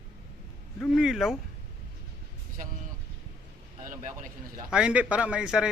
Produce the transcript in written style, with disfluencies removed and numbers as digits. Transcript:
Dumilaw. Isang, ano lang ba yung connection na sila? Ay hindi, para may isa.